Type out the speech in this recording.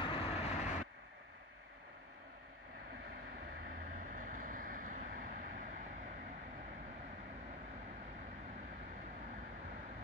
(no speech)